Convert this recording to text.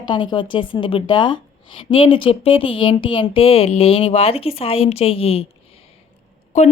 వచ్చేసింది బిడ్డ. నేను చెప్పేది ఏంటి అంటే, లేని వారికి సాయం చెయ్యి.